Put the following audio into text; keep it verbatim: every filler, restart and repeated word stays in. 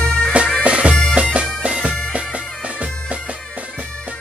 (no speech)